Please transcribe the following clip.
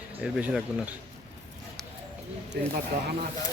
এর বেশি রাখবো না।